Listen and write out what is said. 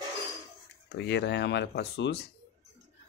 तो ये रहे हमारे पास शूज़।